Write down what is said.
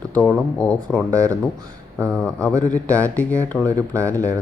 Offer ഉണ്ടായിരുന്നു. അവരൊരു ടാറ്റിക്കായിട്ടുള്ളൊരു പ്ലാനിലായിരുന്നു.